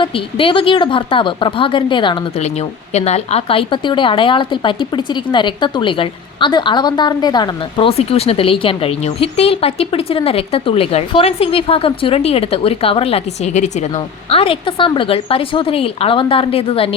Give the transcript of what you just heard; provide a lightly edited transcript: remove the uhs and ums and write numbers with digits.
കൈപ്പത്തി ദേവകിയുടെ ഭർത്താവ് പ്രഭാകരന്റേതാണെന്ന് തെളിഞ്ഞു. എന്നാൽ ആ കൈപ്പത്തിയുടെ അടയാളത്തിൽ പറ്റിപ്പിടിച്ചിരിക്കുന്ന രക്തത്തുള്ളികൾ അത് അളവന്താറിന്റേതാണെന്ന് പ്രോസിക്യൂഷന് തെളിയിക്കാൻ കഴിഞ്ഞു. ഭിത്തിയിൽ പറ്റിപ്പിടിച്ചിരുന്ന രക്തത്തുള്ളികൾ ഫോറൻസിക് വിഭാഗം ചുരണ്ടിയെടുത്ത് ഒരു കവറിലാക്കി ശേഖരിച്ചിരുന്നു. ആ രക്തസാമ്പിളുകൾ പരിശോധനയിൽ അളവന്താറിന്റേത് തന്നെ.